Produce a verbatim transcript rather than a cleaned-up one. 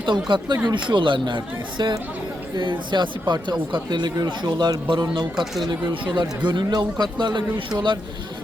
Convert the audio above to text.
Avukatla görüşüyorlar neredeyse. E, siyasi parti avukatlarıyla görüşüyorlar, baronun avukatlarıyla görüşüyorlar, gönüllü avukatlarla görüşüyorlar.